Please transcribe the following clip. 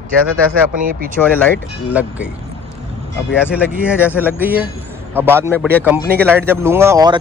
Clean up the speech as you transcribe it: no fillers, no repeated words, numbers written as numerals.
जैसे तैसे अपनी ये पीछे वाली लाइट लग गई। अब ऐसे लगी है जैसे लग गई है। अब बाद में बढ़िया कंपनी की लाइट जब लूँगा और।